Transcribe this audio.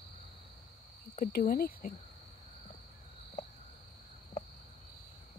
You could do anything.